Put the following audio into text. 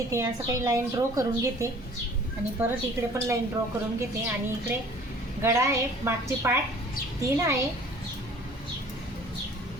घेते, असं काही लाईन ड्रॉ करून घेते आणि परत इकडे पण लाईन ड्रॉ करून घेते. आणि इकडे गळा आहे, मागची पाट 3 आहे.